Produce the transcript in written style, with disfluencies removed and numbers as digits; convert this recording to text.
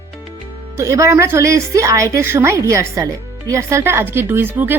তো এবার আমরা চলে এসেছি 2:30টার সময় রিহার্সালে। রিহার্সালটা আজকে ডুইসবুর্গে